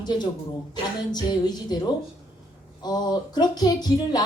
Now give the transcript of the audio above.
강제적으로, 반은 제 의지대로 그렇게 길을.